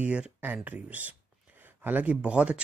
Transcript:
Andrews. हालांकि बहुत अच्छा।